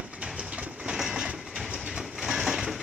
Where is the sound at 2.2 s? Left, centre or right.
Centre.